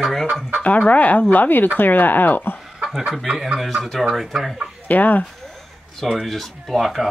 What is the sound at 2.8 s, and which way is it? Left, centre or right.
Chicken, centre.